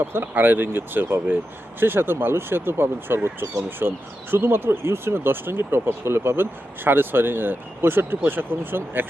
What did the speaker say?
আপনার 2.5 ringgit save হবে। সেই সাথে মালয়েশিয়াতেও পাবেন সর্বোচ্চ কমিশন। শুধুমাত্র ইউসিমে 10 ringgit top up করলে পাবেন 6.5 65 পয়সা কমিশন।